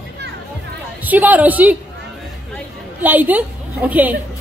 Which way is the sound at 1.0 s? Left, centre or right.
Centre.